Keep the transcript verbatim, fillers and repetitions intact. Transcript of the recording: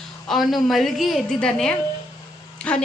ಅವನು ಮಲಗಿ ಎದ್ದಿದ್ದಾನೆ. ಅವನು.